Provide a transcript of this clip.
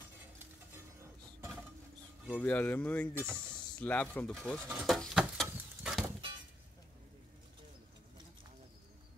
So we are removing this slab from the post.